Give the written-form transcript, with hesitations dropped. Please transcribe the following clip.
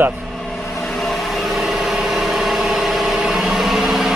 Up.